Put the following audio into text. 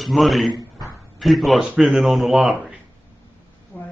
Money people are spending on the lottery.